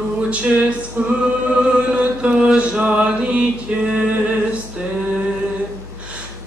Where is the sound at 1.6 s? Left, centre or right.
Centre.